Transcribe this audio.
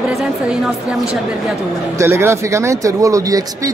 Presenza dei nostri amici albergatori. Telegraficamente il ruolo di XP.